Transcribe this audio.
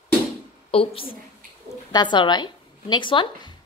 Oops. That's all right. Next one.